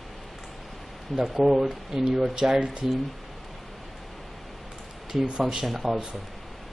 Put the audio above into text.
the code in your child theme function also.